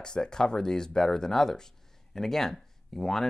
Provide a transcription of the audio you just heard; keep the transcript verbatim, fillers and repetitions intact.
That cover these better than others. And again, you want to